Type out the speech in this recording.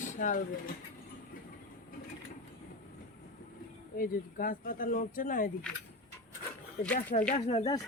বিশাল বড়। এই যে গাছ পাতা নড়ছে না এদিকে, যাস না, যাস না, যাস।